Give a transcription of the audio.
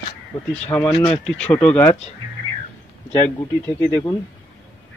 অতি সামান্য একটি ছোট গাছ, যার গুটি থেকে দেখুন।